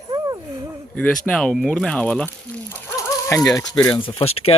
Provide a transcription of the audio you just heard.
ಇದು ಎಷ್ಟನೇ ಹಾವು? ಮೂರನೇ ಹಾವಲ್ಲ? ಹೆಂಗೆ ಎಕ್ಸ್ಪೀರಿಯನ್ಸ್ ಫಸ್ಟ್?